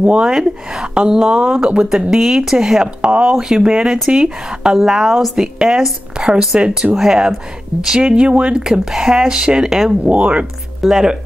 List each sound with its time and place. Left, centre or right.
0.2 s speech: centre
3.0 s speech: right
3.3 s speech: centre
4.7 s speech: centre
5.6 s speech: centre
8.0 s speech: right
8.6 s speech: centre
10.0 s speech: right
10.8 s speech: centre